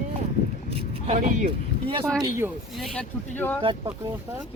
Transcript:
પડી ગયો. એ છૂટી ગયો, એ કેચ છૂટી ગયો. એક જ પકડ્યો છે.